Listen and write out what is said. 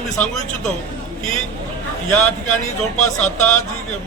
मी सांगू इच्छितो की या ठिकाणी जवळपास आता जी